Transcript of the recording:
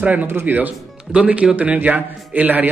En otros videos donde quiero tener ya el área.